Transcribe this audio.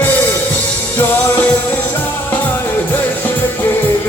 জলের নেশায় হেসে খেলে।